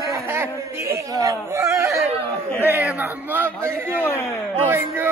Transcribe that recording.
Hey, my mom. How you doing? Doing good.